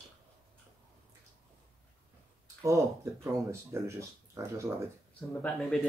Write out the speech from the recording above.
Oh, the prawn is delicious. I just love it. So maybe.